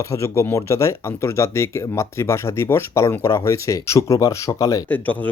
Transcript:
যথাযোগ্য মর্যাদায় আন্তর্জাতিক মাতৃভাষা দিবস পালন করা হয়েছে। শুক্রবার সকালে যথাযোগ্য।